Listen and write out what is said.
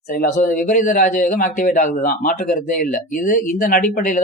சரிங்களா? ஸோ விபரீத ராஜயோகம் ஆக்டிவேட் ஆகுது தான், மாற்று கருத்தே இல்லை. இது இந்த அடிப்படையில.